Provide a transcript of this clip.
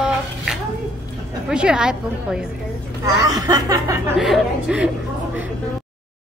Where's your iPhone, kuya?